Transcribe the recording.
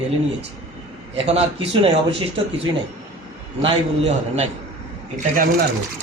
ঢেলে নিয়েছি। এখন আর কিছু নাই, অবশিষ্ট কিছুই নাই, নাই বললে হবে নাই। এটাকে আমি নাড়বো।